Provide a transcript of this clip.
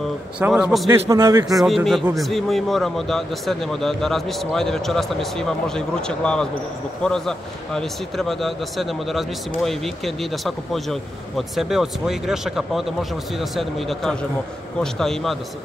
Samo zbog nismo navikli ovde da gubimo. Svi mi moramo da sednemo, da razmislimo, ajde večeras nam je svima možda i vruća glava zbog poraza, ali svi treba da sednemo, da razmislimo ovaj vikend i da svako pođe od sebe, od svojih grešaka, pa onda možemo svi da sednemo i da kažemo ko šta ima, da